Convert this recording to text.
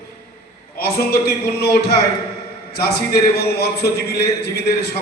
অসঙ্গতিপূর্ণ ওঠায় চাষিদের এবং মৎস্যজীবীদের।